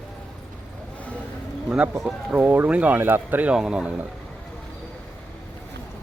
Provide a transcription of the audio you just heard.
ഇവിടുന്ന് റോഡ് കൂടി കാണില്ല, അത്രയും ലോങ് വന്നിരിക്കുന്നത്.